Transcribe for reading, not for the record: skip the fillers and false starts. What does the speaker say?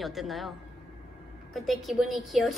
어땠나요? 그때 기분이 기억이.